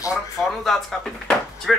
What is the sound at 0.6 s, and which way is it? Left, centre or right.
Speech, centre.